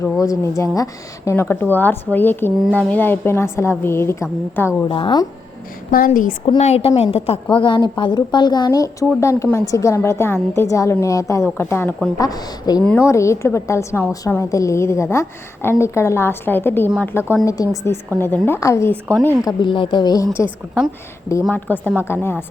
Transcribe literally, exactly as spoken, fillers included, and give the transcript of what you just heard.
రోజు నిజంగా. నేను ఒక టూ అవర్స్ పోయే కింద మీద అయిపోయినా అసలు ఆ వేడికి అంతా కూడా. మనం తీసుకున్న ఐటెం ఎంత తక్కువ కానీ పది రూపాయలు కానీ చూడ్డానికి మంచిగా కనబడితే అంతే చాలు. నేనైతే అది ఒకటే అనుకుంటా, ఎన్నో రేట్లు పెట్టాల్సిన అవసరం అయితే లేదు కదా. అండ్ ఇక్కడ లాస్ట్లో అయితే డీమార్ట్లో కొన్ని థింగ్స్ తీసుకునేది ఉండే, అవి తీసుకొని ఇంకా బిల్ అయితే వేయించేసుకుంటాం. డీమార్ట్కి వస్తే మాకు అన్నీ.